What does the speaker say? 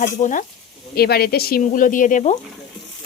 ভাজবো না। এবার এতে শিমগুলো দিয়ে দেব।